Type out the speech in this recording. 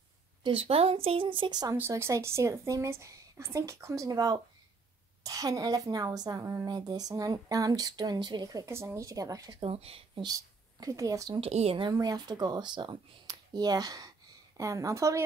As well in season 6. I'm so excited to see what the theme is. I think it comes in about 10, 11 hours that I made this, and I'm just doing this really quick because I need to get back to school and just quickly have something to eat, and then we have to go. So yeah, I'll probably